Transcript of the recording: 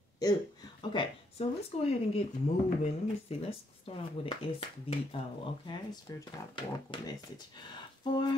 Ew. Okay, so let's go ahead and get moving. Let me see. Let's start off with an SVO, okay? Spiritual Vibe Oracle message for